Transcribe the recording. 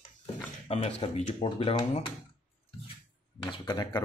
अब मैं इसका बीजी पोर्ट भी लगाऊंगा, मैं इसको कनेक्ट करूँगा।